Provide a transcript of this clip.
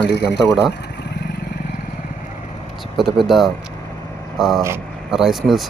ఇదంతా కూడా పెద్ద పెద్ద రైస్ మిల్స్.